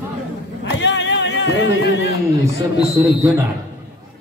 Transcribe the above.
Kali ini servis Regana.